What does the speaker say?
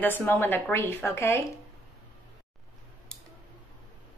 This moment of grief, okay?